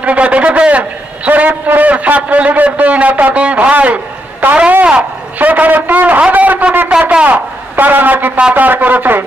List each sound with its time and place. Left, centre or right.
0.0 s a man's voice: right
6.9 s a sound: centre
8.5 s a man's voice: right